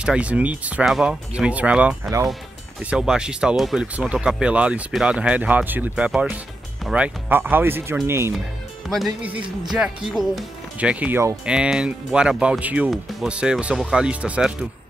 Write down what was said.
Smith Travel. Smith Travel, hello. Esse é o baixista louco, ele costuma tocar pelado, inspirado em Red Hot Chili Peppers. Alright? How is it your name? My name is Jackie O. Jackie Yo. And what about you? Você é vocalista, certo?